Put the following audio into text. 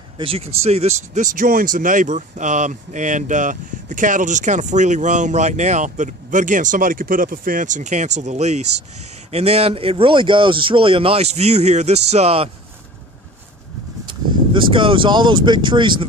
As you can see, this joins the neighbor, and the cattle just kind of freely roam right now. But again, somebody could put up a fence and cancel the lease. And then it really goes, it's really a nice view here. This goes, all those big trees in the